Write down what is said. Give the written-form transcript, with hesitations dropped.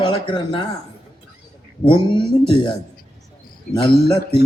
வளர்க்குறேன்னா ஒன்றும் செய்யாது, நல்லா.